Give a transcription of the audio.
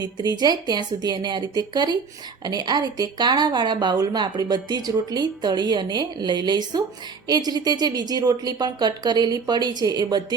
નીતરી જાય ત્યાં સુધી એને આ રીતે કરી અને આ રીતે કાણાવાળા બાઉલમાં આપણી બધી જ રોટલી તળી અને લઈ લઈશું. એ જ રીતે જે બીજી રોટલી પણ કટ કરેલી પડી છે એ બધી.